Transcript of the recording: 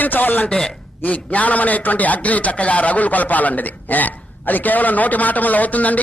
వెలిగించవాలంటే ఈ జ్ఞానం అనేటువంటి అగ్ని చక్కగా రగులు కొలపాలండి. అది కేవలం నోటి మాటములో అవుతుందండి.